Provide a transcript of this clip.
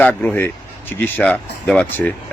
আগ্রহে চিকিৎসা দেওয়াচ্ছে।